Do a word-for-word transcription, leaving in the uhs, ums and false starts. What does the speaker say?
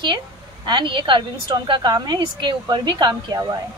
And ये carving stone का काम है, इसके ऊपर भी काम किया हुआ है।